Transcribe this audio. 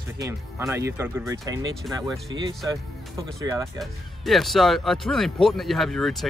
For him. I know you've got a good routine, Mitch, and that works for you, so talk us through how that goes. Yeah, so it's really important that you have your routine.